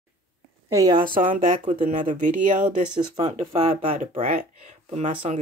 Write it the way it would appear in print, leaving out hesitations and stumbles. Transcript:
Hey y'all, so I'm back with another video. This is Funkdafied by The Brat, but my song